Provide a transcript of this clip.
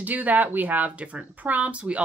To do that, we have different prompts. We